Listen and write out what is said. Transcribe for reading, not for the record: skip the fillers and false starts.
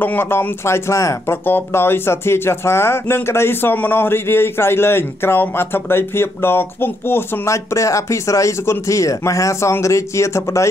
តុងឧត្តមថ្លៃថ្លាប្រកបដោយសទ្ធាជ្រះថ្លានិងក្តីសោមនស្សរីករាយក្រៃលែងក្រោមអធិបតីភាពដ៏ខ្ពង់ខ្ពស់សម្ដេចព្រះអភិសិរីសុគន្ធាមហាសង្ឃរាជាធិបតី។